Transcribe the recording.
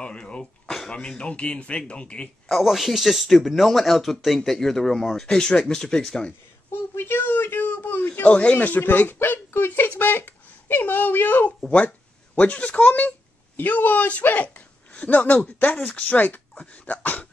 Mario. I mean donkey and fake donkey. Oh, well, he's just stupid. No one else would think that you're the real Mario. Hey, Shrek, Mr. Pig's coming. Oh, hey, Mr. Pig. Hey, Mario. What? What'd you just call me? You are Shrek. No, that is Shrek.